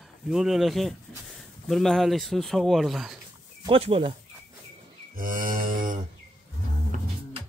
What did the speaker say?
Yo'l yo'lakay bir mahallik sutini sog'ib yuboriladi. Qoch bola.